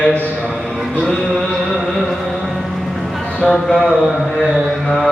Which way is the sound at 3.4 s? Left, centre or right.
Centre.